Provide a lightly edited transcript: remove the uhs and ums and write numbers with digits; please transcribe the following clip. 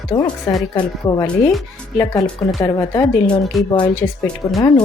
ఒకసారి కలుపుకోవాలి. ఇలా కలుపుకున్న తర్వాత దీనిలోనికి బాయిల్ చేసి పెట్టుకున్న.